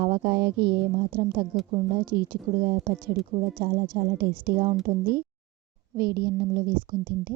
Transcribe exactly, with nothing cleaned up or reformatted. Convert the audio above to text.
ఆవకాయకి ఏ మాత్రం తగ్గకుండా ఈ చిక్కుడుకాయ పచ్చడి కూడా చాలా చాలా టేస్టీగా ఉంటుంది. వేడి అన్నంలో వేసుకొని తింటే.